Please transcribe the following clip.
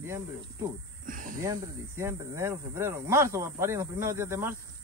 Noviembre, octubre, noviembre, diciembre, enero, febrero, en marzo va a parir, en los primeros días de marzo.